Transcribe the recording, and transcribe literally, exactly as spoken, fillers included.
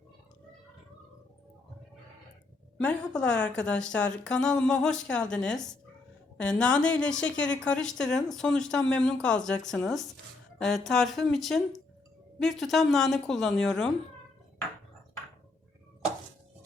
Merhabalar arkadaşlar, kanalıma hoş geldiniz. Nane ile şekeri karıştırın, sonuçtan memnun kalacaksınız. Tarifim için bir tutam nane kullanıyorum.